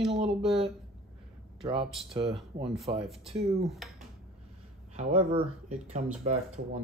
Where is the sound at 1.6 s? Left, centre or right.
Centre.